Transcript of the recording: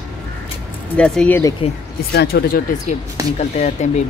जैसे ये देखें, इस तरह छोटे छोटे इसके निकलते रहते हैं बेबी।